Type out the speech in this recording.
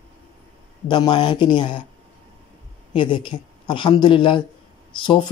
दम आया कि नहीं आया, ये देखें। अल्हम्दुलिल्लाह 100।